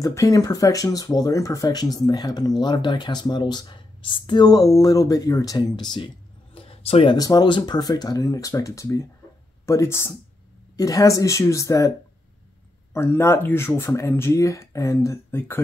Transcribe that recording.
The paint imperfections, while they're imperfections and they happen in a lot of diecast models, still a little bit irritating to see. So yeah, this model isn't perfect. I didn't expect it to be, but it has issues that are not usual from NG, and they could